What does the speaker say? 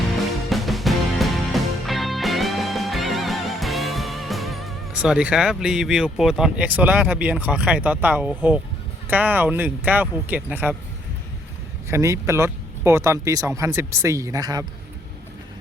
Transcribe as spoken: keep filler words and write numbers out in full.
สวัสดีครับ รีวิวโปรตอนเอ็กโซล่าทะเบียนขอไข่ต่อเต่า หกเก้าหนึ่งเก้า ภูเก็ตนะครับ คันนี้เป็นรถโปรตอนปี สองพันสิบสี่ นะครับ